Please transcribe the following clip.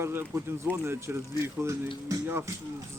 Каже, потім дзвонить через 2 хвилини, я.